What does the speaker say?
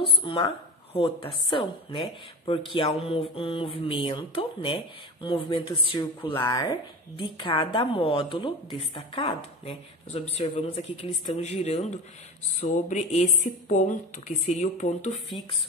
Uma rotação, né? Porque há um movimento, né? Um movimento circular de cada módulo destacado, né? Nós observamos aqui que eles estão girando sobre esse ponto, que seria o ponto fixo.